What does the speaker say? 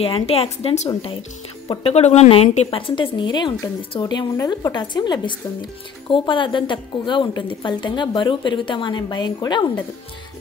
Anti oxidants ఉంటాయి. పుట్టగొడుగులో 90% నీరే ఉంటుంది. సోడియం ఉండదు, పొటాషియం లభిస్తుంది. కొవ్వు పదార్థం తక్కువగా ఉంటుంది. ఫలితంగా బరువు పెరుగుతామనే భయం కూడా ఉండదు.